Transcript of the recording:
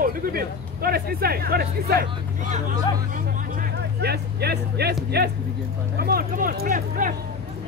Little bit. Torres inside. Torres inside. Yes. Come on, come on. Press, press.